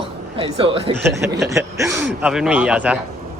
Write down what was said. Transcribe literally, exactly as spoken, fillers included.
ไฮโซ เอาเป็นหมี่เอาซะ.